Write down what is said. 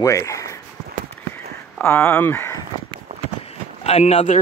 Way. Another